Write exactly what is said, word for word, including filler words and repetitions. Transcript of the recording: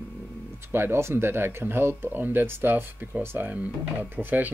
It's quite often that I can help on that stuff because I'm a professional.